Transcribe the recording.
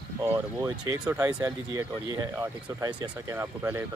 और वो 6 128 LG G8 और ये है 8 128, जैसा कि मैं आपको पहले।